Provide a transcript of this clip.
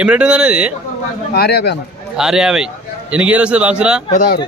ఏం రేటు ఉంది అనేది? 650 అన్న. 650. ఎన్ని కేజీలు వస్తుంది బాక్సురా? 16.